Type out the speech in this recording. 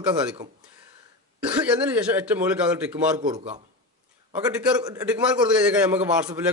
സാധിക്കും. എന്നതിന് ശേഷം ഏറ്റവും മുകളിൽ കാണുന്ന ടിക്ക് മാർക്ക് കൊടുക്കുക. Okay, tick mark കൊടുത്തു കഴിഞ്ഞാൽ നമുക്ക് വാട്സപ്പിലേക്ക്.